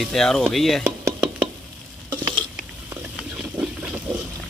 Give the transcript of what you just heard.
तैयार हो गई है।